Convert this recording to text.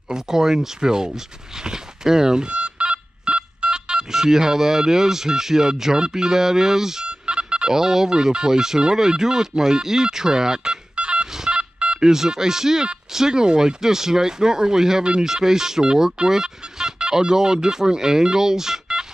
Of coin spills. And see how that is? You see how jumpy that is? All over the place. And what I do with my ETRAC is if I see a signal like this and I don't really have any space to work with, I'll go on different angles.